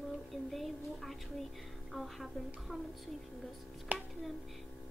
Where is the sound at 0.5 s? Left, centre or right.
Centre.